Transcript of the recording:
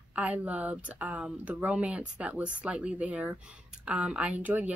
I loved the romance that was slightly there. I enjoyed